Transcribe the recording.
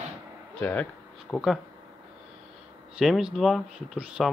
Так, сколько? 72, все то же самое.